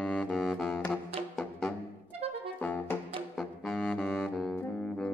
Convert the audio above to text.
(no speech)